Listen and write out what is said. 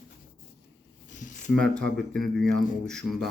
Sümer tabletlerinde dünyanın oluşumundan.